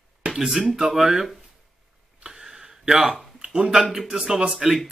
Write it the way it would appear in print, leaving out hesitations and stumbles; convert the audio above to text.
Sind dabei. Ja, und dann gibt es noch was